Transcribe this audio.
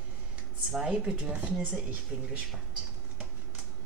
Zwei Bedürfnisse, ich bin gespannt.